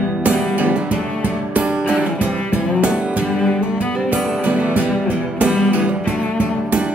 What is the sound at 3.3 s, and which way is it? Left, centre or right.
Music, left.